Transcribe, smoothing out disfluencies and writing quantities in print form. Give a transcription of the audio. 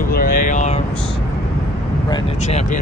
Tubular A-arms, brand new Champion.